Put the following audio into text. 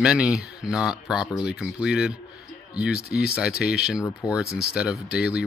Many not properly completed. Used eCitation reports instead of daily